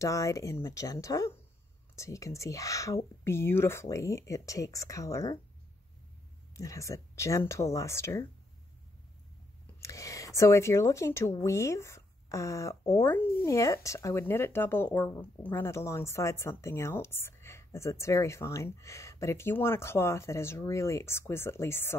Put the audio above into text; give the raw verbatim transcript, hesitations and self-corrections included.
dyed in magenta, so you can see how beautifully it takes color. It has a gentle luster. So if you're looking to weave uh, or knit, I would knit it double or run it alongside something else, as it's very fine. But if you want a cloth that is really exquisitely soft,